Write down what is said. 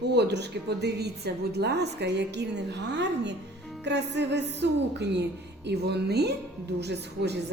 Подружки, подивіться, будь ласка, які в них гарні, красиві сукні. І вони дуже схожі за